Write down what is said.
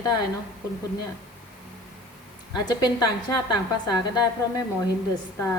ได้เนาะคนคนเนี้ย อาจจะเป็นต่างชาติต่างภาษาก็ได้เพราะแม่หมอเห็น The Star.